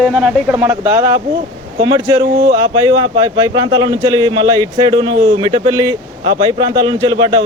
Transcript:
ఏంటంటే ఇక్కడ మనకు దాదాపు కొమ్మటి చెరువు ఆ పై ప్రాంతాల నుంచి మళ్ళీ ఇటు సైడ్ నువ్వు మిట్టపల్లి ఆ పై ప్రాంతాల నుంచి పడ్డ.